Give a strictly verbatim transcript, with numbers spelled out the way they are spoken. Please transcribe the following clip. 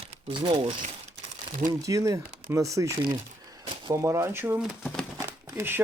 Знову ж, гунтіни насичені помаранчевим. І ще.